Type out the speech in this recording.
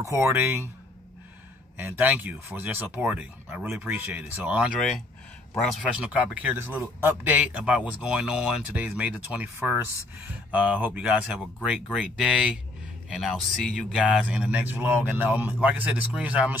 Recording, and thank you for just supporting. I really appreciate it. So Andre, Brown's Professional Carpet Care, just a little update about what's going on. Today is May the 21st. Hope you guys have a great, great day, and I'll see you guys in the next vlog. And like I said, the screenshot, I'm gonna